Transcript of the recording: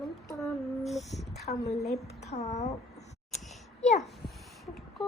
น้ำตาลทำเล็บเท้า Yeah. ก็